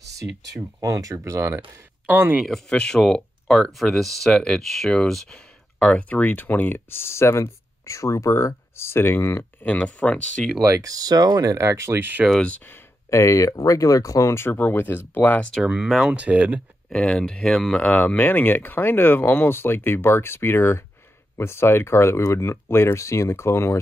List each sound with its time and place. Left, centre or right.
0.7 s speech: right
2.0 s speech: right
2.4 s speech: centre; by 9.7 s left
9.7 s speech: left
10.7 s speech: right
11.5 s speech: right
12.0 s speech: right
12.4 s speech: left
13.1 s speech: left
14.5 s speech: left
15.6 s speech: centre
16.9 s speech: centre
17.8 s speech: left